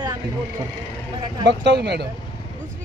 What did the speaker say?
आम्ही बोललो मराठा बघतो की मॅडम. दुसरी.